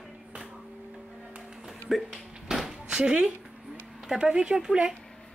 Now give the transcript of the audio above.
Mais... Chérie, t'as pas fait cuire le poulet?